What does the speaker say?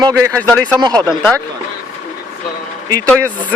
Mogę jechać dalej samochodem, tak? I to jest.